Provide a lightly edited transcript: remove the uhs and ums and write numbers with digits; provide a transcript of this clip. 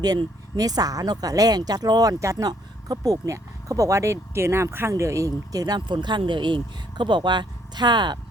เดือนเมษาเนาะก็แรงจัดร้อนจัดเนาะเขาปลูกเนี่ยเขาบอกว่าได้เจอน้ำครั้งเดียวเอง เจอน้ำฝนครั้งเดียวเอง เขาบอกว่าถ้า